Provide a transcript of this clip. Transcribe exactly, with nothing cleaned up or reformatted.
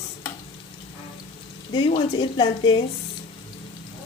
Do you want to eat plantains?